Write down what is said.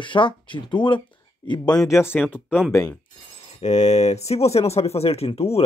Chá, tintura e banho de assento também. Se você não sabe fazer tintura,